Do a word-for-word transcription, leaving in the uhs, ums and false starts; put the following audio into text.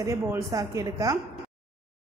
ചെറിയ ബോൾസ് ആക്കി എടുക്കാം.